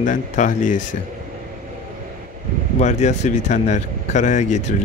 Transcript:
Tahliyesi. Vardiyası bitenler karaya getirilip.